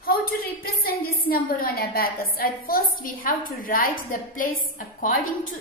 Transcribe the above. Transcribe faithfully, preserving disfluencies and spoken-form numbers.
How to represent this number on abacus? At first we have to write the place according to